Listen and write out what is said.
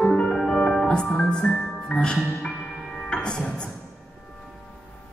Останутся в нашем сердце.